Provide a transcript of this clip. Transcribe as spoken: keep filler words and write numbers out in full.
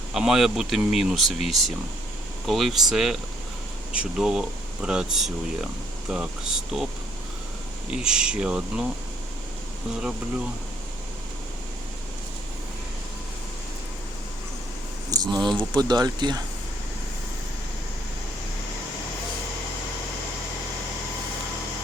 А має бути мінус вісім, коли все чудово працює. Так, стоп. І ще одну зроблю. Знову педальки.